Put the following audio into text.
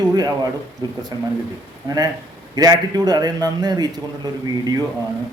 Jury അവാർഡും ദുൽഖർ സൽമാൻ കിട്ടി. അങ്ങനെ ഗ്രാറ്റിറ്റ്യൂഡ്, അതായത് നന്ദി അറിയിച്ചുകൊണ്ടുള്ള ഒരു വീഡിയോ ആണ്.